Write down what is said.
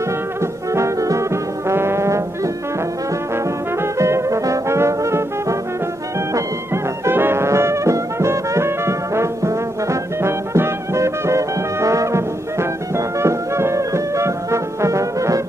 (no speech)